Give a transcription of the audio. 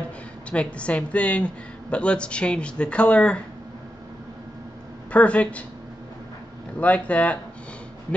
To make the same thing, but let's change the color. Perfect. I like that.